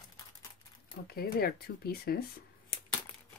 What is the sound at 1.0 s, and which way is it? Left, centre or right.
Speech, left.